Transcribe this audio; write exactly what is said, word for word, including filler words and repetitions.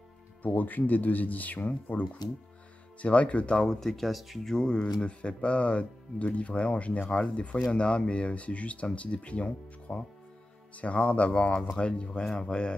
Pour aucune des deux éditions, pour le coup. C'est vrai que Taroteca Studio euh, ne fait pas de livret en général. Des fois, il y en a, mais euh, c'est juste un petit dépliant, je crois. C'est rare d'avoir un vrai livret, un vrai.